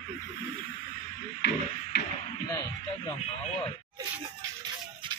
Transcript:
ના, ઇન્સ્ટાગ્રામમાં આવો.